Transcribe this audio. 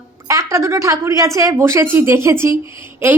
একটা দুটো ঠাকুর গেছে, বসেছি, দেখেছি। এই।